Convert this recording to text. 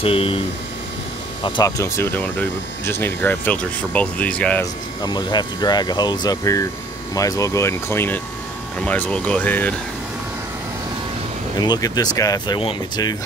I'll talk to them, see what they want to do, but just need to grab filters for both of these guys. I'm going to have to drag a hose up here. Might as well go ahead and clean it. And I might as well go ahead and look at this guy if they want me to.